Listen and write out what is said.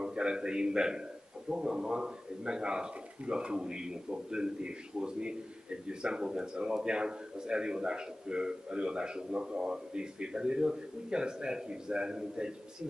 Keretein belül. A programban egy megválasztott kuratórium fog döntést hozni egy szempontrendszer alapján az előadásoknak a részvételéről. Úgy kell ezt elképzelni, mint egy